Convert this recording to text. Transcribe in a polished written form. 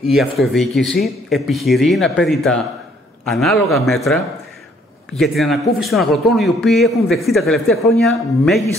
Η αυτοδιοίκηση επιχειρεί να παίρνει τα ανάλογα μέτρα για την ανακούφιση των αγροτών, οι οποίοι έχουν δεχθεί τα τελευταία χρόνια μέγιστα.